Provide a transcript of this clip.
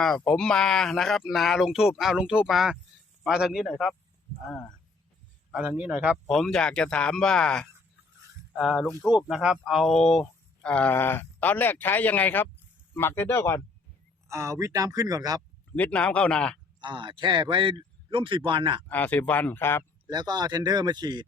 ผมมานะครับ นาลุงทูบอ้าวลุงทูบมาทางนี้หน่อยครับ มาทางนี้หน่อยครับ ผมอยากจะถามว่า ลุงทูบนะครับ เอา ตอนแรกใช้ยังไงครับ หมักเทนเดอร์ก่อน วิทน้ำขึ้นก่อนครับ วิทน้ำเข้านา แช่ไว้ร่วม10 วันอ่ะ 10 วันครับ แล้วก็เอาเทนเดอร์มาฉีด